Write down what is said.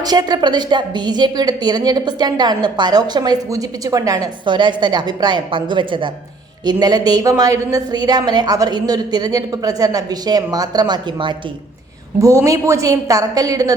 ക്ഷേത്ര പ്രതിഷ്ഠ ബിജെപിയുടെ തിരഞ്ഞെടുപ്പ് സ്റ്റണ്ടാണെന്ന് പരോക്ഷമായി സൂചിപ്പിച്ചുകൊണ്ടാണ് സ്വരാജ് തന്റെ അഭിപ്രായം പങ്കുവച്ചത്. ഇന്നലെ ദൈവമായിരുന്ന ശ്രീരാമനെ അവർ ഇന്നൊരു തിരഞ്ഞെടുപ്പ് പ്രചരണ വിഷയം മാത്രമാക്കി മാറ്റി. ഭൂമി പൂജയും തറക്കല്ലിടുന്ന.